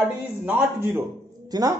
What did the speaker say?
Is not zero, ठीक ना।